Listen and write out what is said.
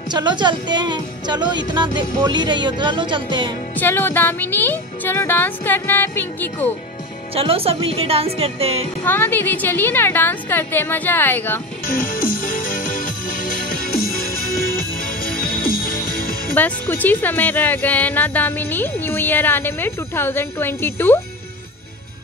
चलो चलते हैं, चलो इतना बोल ही रही हो तो चलो चलते हैं। चलो दामिनी, चलो डांस करना है पिंकी को। चलो सब मिलके डांस करते हैं। हाँ दीदी चलिए ना, डांस करते हैं, मजा आएगा। बस कुछ ही समय रह गए हैं ना दामिनी न्यू ईयर आने में 2022।